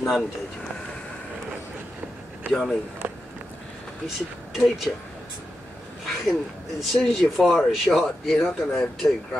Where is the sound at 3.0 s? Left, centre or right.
Right.